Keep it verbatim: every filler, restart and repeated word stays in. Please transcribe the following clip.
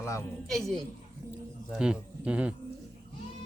এই যে। হুম হুম।